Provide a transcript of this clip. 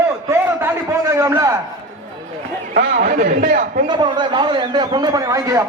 தோரம் தாண்டி போங்கங்கிறோம்ல. எந்தையா பொங்க பானை வாழல, எந்தையா பொங்க பானை வாங்கியா.